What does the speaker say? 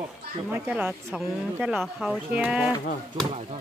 Muab coj los txhoov coj los hau thiab.